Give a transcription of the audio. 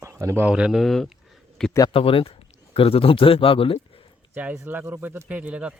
आणि बावऱ्यानं किती आत्तापर्यंत कर्ज तुमचं भागवले? 40 लाख रुपये तर फेडलेले जातात.